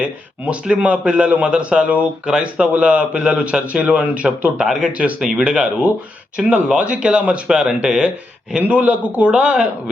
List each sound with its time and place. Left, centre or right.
0.4 s a man's voice: right